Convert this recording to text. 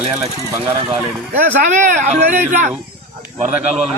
కళ్యాణ లక్ష్మి బంగారం రాలేదు. వరద కాలువలు.